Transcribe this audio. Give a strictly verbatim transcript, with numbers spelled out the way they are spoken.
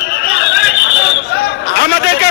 আমাদেরকে।